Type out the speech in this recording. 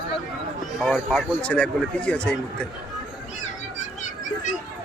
বাবার পাগল ছেলে এক গোলে পিছিয়ে আছে এই মুহূর্তে।